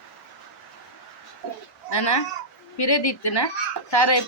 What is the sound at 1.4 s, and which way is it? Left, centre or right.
A woman's voice, left.